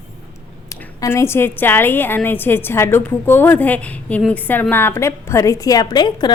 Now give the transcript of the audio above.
અને જે ચાળી અને જે જાડો ભૂકો વધે એ મિક્સરમાં આપણે ફરીથી આપણે.